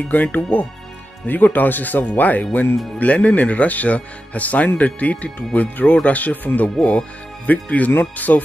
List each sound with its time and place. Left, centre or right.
0.1 s speech: left
6.8 s speech: left
8.3 s speech: left